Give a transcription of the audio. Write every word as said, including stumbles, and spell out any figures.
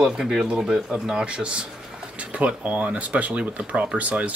Glove can be a little bit obnoxious to put on, especially with the proper sized